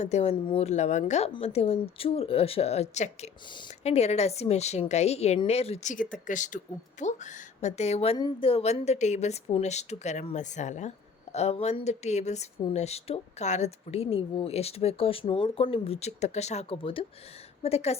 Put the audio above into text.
ಮತ್ತು ಒಂದು 3 ಲವಂಗ, ಮತ್ತು ಒಂದು ಚೂರು ಚಕ್ಕೆ ಆ್ಯಂಡ್ 2 ಹಸಿಮೆಣ್ಸಿನ್ಕಾಯಿ, ಎಣ್ಣೆ, ರುಚಿಗೆ ತಕ್ಕಷ್ಟು ಉಪ್ಪು, ಮತ್ತು ಒಂದು ಟೇಬಲ್ ಸ್ಪೂನಷ್ಟು ಗರಂ ಮಸಾಲ, 1 ಟೇಬಲ್ ಸ್ಪೂನಷ್ಟು ಖಾರದ ಪುಡಿ. ನೀವು ಎಷ್ಟು ಬೇಕೋ ಅಷ್ಟು ನೋಡ್ಕೊಂಡು ನಿಮ್ಮ ರುಚಿಗೆ ತಕ್ಕಷ್ಟು ಹಾಕೋಬೋದು. ಮತ್ತು.